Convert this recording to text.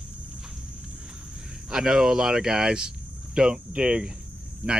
I know a lot of guys don't dig